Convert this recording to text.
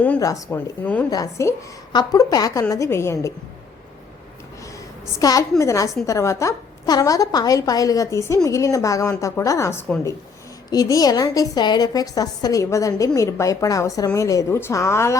నూనె రాసుకోండి. నూనె రాసి అప్పుడు ప్యాక్ అన్నది వేయండి. స్కాల్ప్ మీద రాసిన తర్వాత పాయలు పాయలుగా తీసి మిగిలిన భాగం అంతా కూడా రాసుకోండి. ఇది ఎలాంటి సైడ్ ఎఫెక్ట్స్ అస్సలు ఇవ్వదండి, మీరు భయపడే అవసరమే లేదు. చాలా